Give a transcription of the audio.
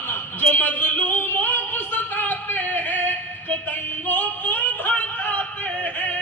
जो मजलूमों को सताते हैं, जो दंगों को भड़काते हैं।